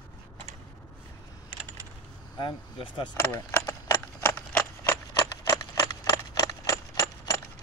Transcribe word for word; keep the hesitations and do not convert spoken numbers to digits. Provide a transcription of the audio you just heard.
And just start screwing.